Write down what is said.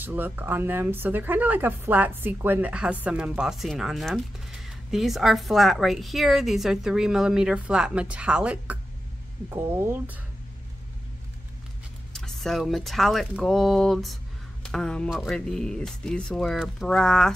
Look on them. So they're kind of like a flat sequin that has some embossing on them. These are flat right here. These are 3 millimeter flat metallic gold. So metallic gold. What were these? These were brass.